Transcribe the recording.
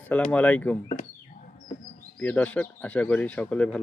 আসসালামু আলাইকুম প্রিয় দর্শক, আশা করি সকলে ভালো।